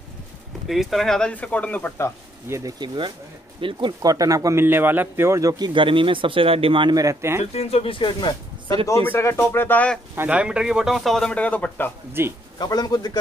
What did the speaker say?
देखिए इस तरह से आता है जिसका कॉटन दुपट्टा। ये देखिए व्यूअर, बिल्कुल कॉटन आपको मिलने वाला है प्योर, जो कि गर्मी में सबसे ज़्यादा डिमांड में रहते हैं। सिर्फ 320 के रेट में। सर 2 मीटर का टॉप रहता है, 2.5 मीटर की बॉटम, 2.25 मीटर का दुपट्टा। जी। कपड़े में कुछ दिक्कत।